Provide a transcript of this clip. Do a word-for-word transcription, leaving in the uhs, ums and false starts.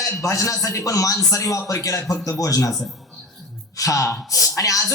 भजनासाठी, पण माणसाने वापर केलाय फक्त भोजनासाठी. हा, आणि अजून.